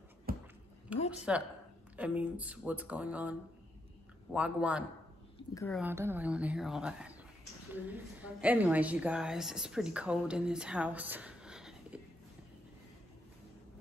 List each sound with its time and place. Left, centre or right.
0.3 s a sound: right
1.3 s a woman's voice: centre
5.5 s speech: centre
5.8 s a woman's voice: centre